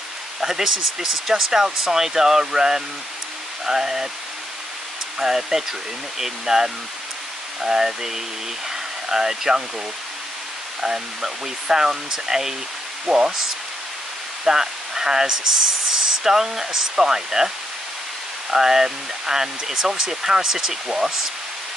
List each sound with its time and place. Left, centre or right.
0.4 s speech: centre
5.2 s speech: centre
8.6 s a sound: centre
10.8 s speech: centre
13.0 s speech: right
14.4 s speech: centre
18.5 s speech: centre